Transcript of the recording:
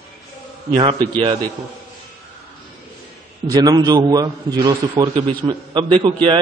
यहाँ पे क्या है देखो, जन्म जो हुआ 0 से 4 के बीच में। अब देखो क्या है।